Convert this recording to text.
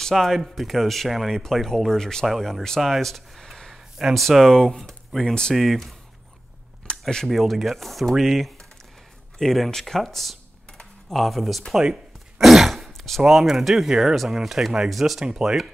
Side because Chamonix plate holders are slightly undersized. And so we can see I should be able to get 3 8-inch cuts off of this plate. So all I'm going to do here is I'm going to take my existing plate.